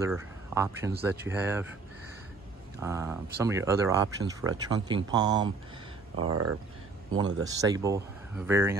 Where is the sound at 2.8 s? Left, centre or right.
Centre.